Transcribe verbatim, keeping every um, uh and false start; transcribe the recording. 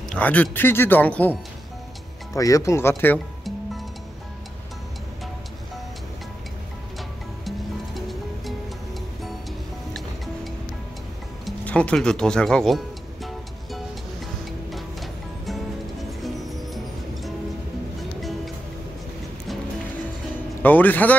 아주 튀지도 않고 딱 예쁜 것 같아요. 창틀도 도색하고. 우리 사장.